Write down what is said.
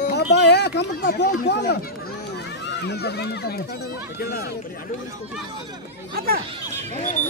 ಬಾ ಏ ಕಮ್ಮಕ್ ಬಾ, ಫೋನ್ ಫೋನ್.